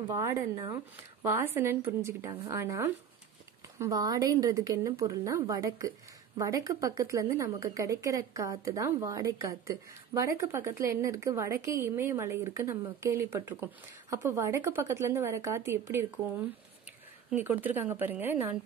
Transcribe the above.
வாடைன்னா வாசனைன்னு புரிஞ்சுக்கிட்டாங்க. ஆனா வாடைன்றதுக்கு என்ன பொருள்னா வடக்கு. வடக்கு பக்கத்துல இருந்து நமக்கு கிடைக்கிற காத்து தான் வாடை காத்து. வடக்கு பக்கத்துல என்ன இருக்கு? வடக்கே இமயமலை இருக்கு நம்ம கேள்விப்பட்டிருக்கோம். அப்போ வடக்கு பக்கத்துல இருந்து வர காத்து எப்படி இருக்கும்? இங்க கொடுத்துருக்காங்க பாருங்க. நான்